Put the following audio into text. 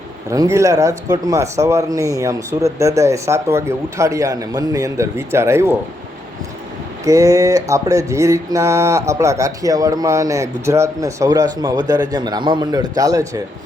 રંગીલા રાજકોટમાં સવારની આમ સુરત દાદાએ 7 વાગે ઉઠાડ્યા અને મનની અંદર વિચાર આવ્યો કે આપણે જે રીતના આપણા કાઠિયાવાડમાં અને ગુજરાતને સૌરાષ્ટ્રમાં વધારે જેમ રામા મંડળ ચાલે છે.